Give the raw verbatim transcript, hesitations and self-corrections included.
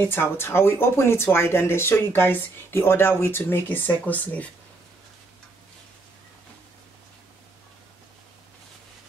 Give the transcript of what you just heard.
It out. I will open it wide and then show you guys the other way to make a circle sleeve.